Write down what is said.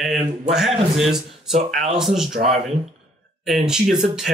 And what happens is, so Allison's driving, and she gets a text.